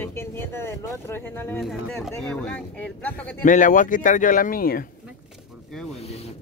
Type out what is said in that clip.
Es que entiende del otro, ese no le va a entender. Deje blanco el plato que tiene. Me la voy a quitar yo la mía. ¿Por qué, Wendy?